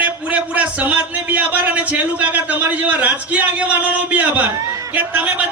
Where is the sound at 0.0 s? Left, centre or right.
Centre.